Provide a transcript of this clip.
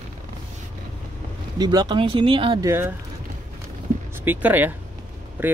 Di belakangnya sini ada speaker ya.